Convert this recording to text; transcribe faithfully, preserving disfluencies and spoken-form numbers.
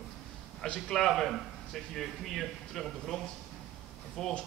Als je klaar bent, zet je je knieën terug op de grond. Vervolgens